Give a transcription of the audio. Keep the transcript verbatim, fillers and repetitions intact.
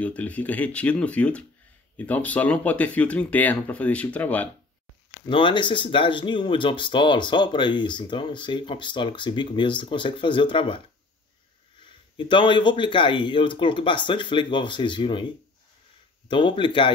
Ele fica retido no filtro. Então a pistola não pode ter filtro interno para fazer esse tipo de trabalho. Não há necessidade nenhuma de uma pistola só para isso. Então, isso aí com a pistola, com esse bico mesmo, você consegue fazer o trabalho. Então eu vou aplicar aí, eu coloquei bastante flake, igual vocês viram aí. Então eu vou aplicar.